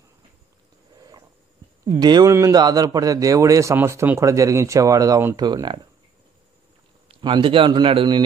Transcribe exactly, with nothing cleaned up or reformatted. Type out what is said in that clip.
దేవుని మీద ఆధారపడితే దేవుడే సమస్తం కూడా జరిగించేవాడుగా ఉంటూ ఉన్నాడు. అందుకే అంటున్నాడు, నేను.